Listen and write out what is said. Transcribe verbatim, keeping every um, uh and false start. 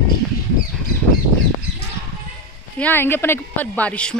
यहाँ आएंगे अपन एक पर बारिश में।